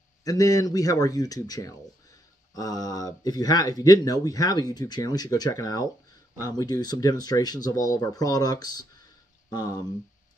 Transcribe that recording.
And then we have our YouTube channel. If you didn't know, we have a YouTube channel. You should go check it out. We do some demonstrations of all of our products.